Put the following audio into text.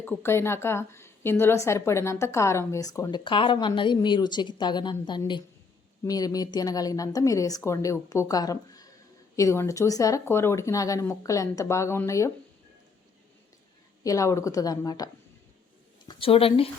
Cook అయినాక ఇందులో సరిపడినంత కారం వేసుకోండి. కారం అన్నది మీ రుచికి తగినంత అండి. మీరు మీరు తినగలిగినంత మీరు వేసుకోండి ఉప్పు కారం. ఇదిగోండి చూసారా, కూర ఉడికినా కానీ ముక్కలు ఎంత బాగా ఉన్నాయో. ఇలా ఉడుకుతుంది అనమాట. చూడండి.